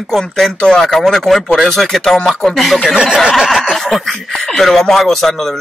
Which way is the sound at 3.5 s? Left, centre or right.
Centre.